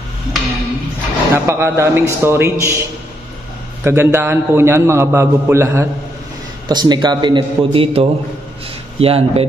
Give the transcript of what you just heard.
Ayan. Napakadaming storage. Kagandahan po niyan, mga bago po lahat. Tapos may cabinet po dito. Yan, pwede.